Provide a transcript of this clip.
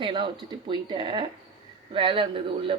எல்லாம் வச்சுட்டு போயிட்டேன். வேலை இருந்தது உள்ளே.